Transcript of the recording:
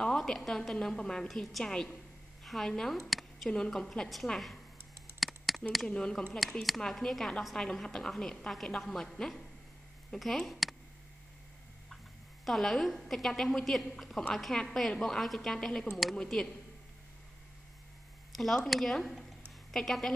តទាក់ទងទៅនឹងប្រមាណវិធីចែកហើយនឹងចំនួន complex ឆ្លាស់និងចំនួន complex ពីរស្មើគ្នាការដោះស្រាយលំហាត់ទាំងអស់នេះតើគេដោះម៉េចណា។ OK តោះឥឡូវកិច្ចការផ្ទះមួយទៀតកុំឲ្យខាតពេលបងឲ្យកិច្ចការផ្ទះលេខ6មួយទៀត។ Hello គ្នាយើងកិច្ចការផ្ទះ។